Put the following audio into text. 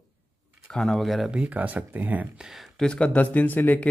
खाना वगैरह भी खा सकते हैं। तो इसका 10 दिन से लेके